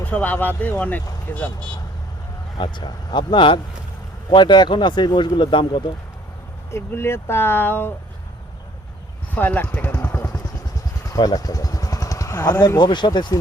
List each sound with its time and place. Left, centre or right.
0.0 s speech: left
2.6 s a man's voice: left
6.7 s speech: left
9.3 s speech: left
11.2 s vehicle: left
12.6 s a man's voice: left